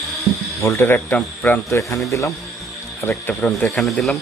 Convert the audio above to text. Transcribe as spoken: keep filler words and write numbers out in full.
ভোল্টের একটা প্রান্ত এখানে দিলাম, আর একটা প্রান্ত এখানে দিলাম।